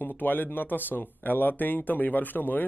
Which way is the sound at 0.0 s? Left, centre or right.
Left.